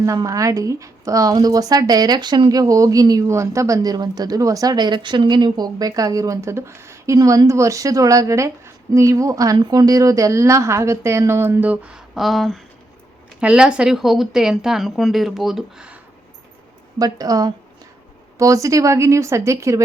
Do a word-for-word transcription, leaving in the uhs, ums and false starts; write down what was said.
ಮಾಡಿ ಒಂದು ಹೊಸ ಡೈರೆಕ್ಷನ್ಗೆ ಹೋಗಿ ನೀವು ಅಂತ ಬಂದಿರುವಂಥದ್ದು. ಹೊಸ ಡೈರೆಕ್ಷನ್ಗೆ ನೀವು ಹೋಗಬೇಕಾಗಿರುವಂಥದ್ದು. ಇನ್ನು ಒಂದು ವರ್ಷದೊಳಗಡೆ ನೀವು ಅಂದ್ಕೊಂಡಿರೋದೆಲ್ಲ ಆಗುತ್ತೆ ಅನ್ನೋ ಒಂದು, ಎಲ್ಲ ಸರಿ ಹೋಗುತ್ತೆ ಅಂತ ಅಂದ್ಕೊಂಡಿರ್ಬೋದು. ಬಟ್ ಪಾಸಿಟಿವ್ ಆಗಿ ನೀವು ಸದ್ಯಕ್ಕೆ ಇರಬೇಕು.